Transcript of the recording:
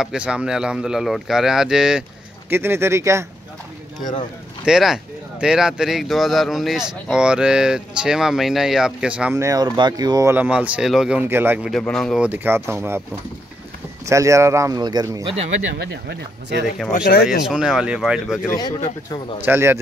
आपके सामने अल्हम्दुलिल्लाह लोड कर रहे हैं। आज कितनी तारीख है? 13 तारीख 2019 और 6वां महीना ये आपके सामने है। और बाकी वो वाला माल सेल हो गया, उनके अलग वीडियो बनाऊंगा, वो दिखाता हूँ मैं आपको। चल यार आराम नाल, गर्मी है। ये देखें माशाल्लाह, ये सोने वाली है वाइट बकरी। चल यार।